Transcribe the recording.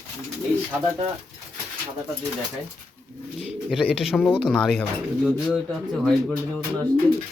এই সাদাটা দিয়ে দেখায়। এটা সম্ভবত নারী হবে। যদিও এটা হচ্ছে হোয়াইট গোল্ডেনের মতন আসছে।